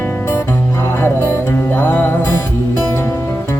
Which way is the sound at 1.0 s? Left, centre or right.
Left.